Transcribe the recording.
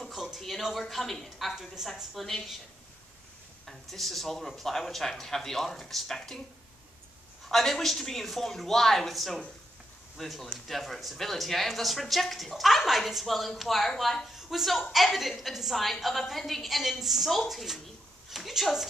Difficulty in overcoming it after this explanation. And this is all the reply which I am to have the honor of expecting? I may wish to be informed why, with so little endeavor at civility, I am thus rejected. I might as well inquire why, with so evident a design of offending and insulting me, you chose